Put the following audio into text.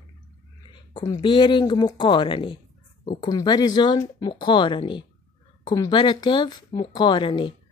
Comparing مقارنة، و comparison مقارنة، comparative مقارنة.